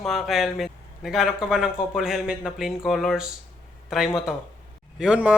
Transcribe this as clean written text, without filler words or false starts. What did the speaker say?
Mga ka-helmet, naghanap ka ba ng couple helmet na plain colors? Try mo to. Yun mga